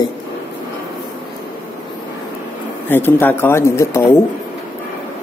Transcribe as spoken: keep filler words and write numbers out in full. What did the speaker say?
Đây chúng ta có những cái tủ.